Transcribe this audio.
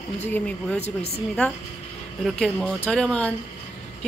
움직임이 보여지고 있습니다. 이렇게 뭐 저렴한.